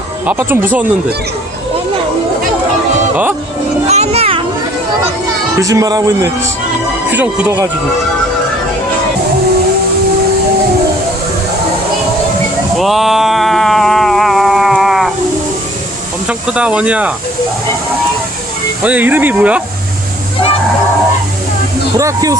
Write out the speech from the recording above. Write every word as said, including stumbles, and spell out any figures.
아빠 좀 무서웠는데. 어? 나는 안 무서워. 거짓말 하고 있네. 표정 굳어가지고. 와, 엄청 크다, 원이야. 원이야, 이름이 뭐야? 브라키오.